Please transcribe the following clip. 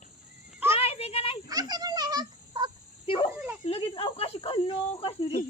खेळायचंय का नाही? ते हो, लगेच अवकाश खाल्लो अवकाश.